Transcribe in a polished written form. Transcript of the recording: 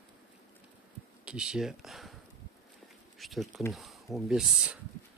Кеше 3-4 күн 15.